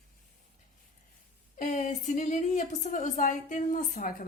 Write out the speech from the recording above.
Sinirlerin yapısı ve özellikleri nasıl arkadaşlar?